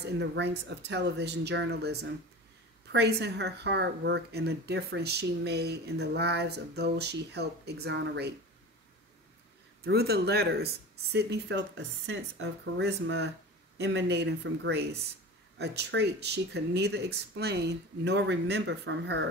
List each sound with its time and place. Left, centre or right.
0.0 s speech: right
9.8 s speech: right